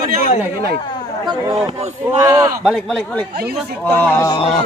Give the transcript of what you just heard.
Hinay, hinay. Oh, balik, balik, balik. Oh.